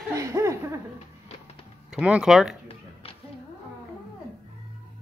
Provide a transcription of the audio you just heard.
Come on, Clark.